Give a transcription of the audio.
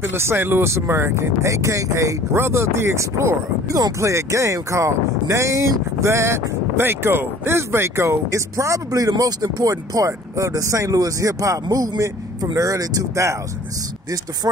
The St. Louis American, aka Brother the Explorer. We're gonna play a game called Name That Vaco. This Vaco is probably the most important part of the St. Louis hip-hop movement from the early 2000s. This the